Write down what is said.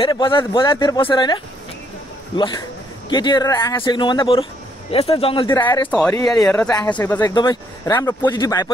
धेरै बजारतिर बसेर होइन ल केटी हेरेर आँखा सेक्नुभन्दा बरु यस्तो जङ्गलतिर आएर यस्तो हरियाली हेरेर चाहिँ आँखा सेक्दा चाहिँ एकदमै राम्रो पोजिटिभ भाइब।